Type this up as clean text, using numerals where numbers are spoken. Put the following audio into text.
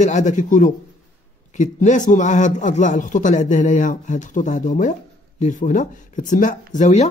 العادة كيكونوا كيتناسبوا مع هاد الاضلاع، الخطوط اللي عندنا هنايا، هاد الخطوط هادو هما اللي الفوق هنا، كتسمى زاوية.